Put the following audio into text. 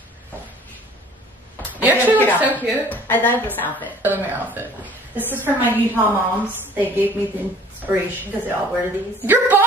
You actually look so cute. I love this outfit. I love your outfit. This is from my Utah moms. They gave me the inspiration because they all wear these. Your